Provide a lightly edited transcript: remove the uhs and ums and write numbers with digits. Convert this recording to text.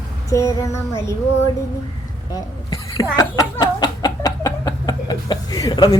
ചേരണം അലിവോട് നീ. എടാ.